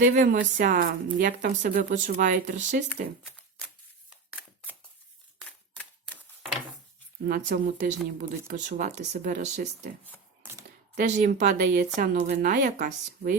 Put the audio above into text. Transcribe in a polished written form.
Дивимося, як там себе почувають рашисти. На цьому тижні будуть почувати себе рашисти. Теж їм падає ця новина якась. Ви